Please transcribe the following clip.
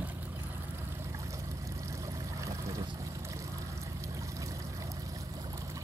Like this.